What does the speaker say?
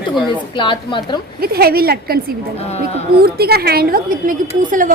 ఉంది క్లాత్ మాత్రం. With heavy latkans ఈ విధంగా మీకు పూర్తిగా hand work with మీకు పూసల.